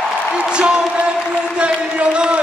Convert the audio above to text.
I John Every Day in Your Life.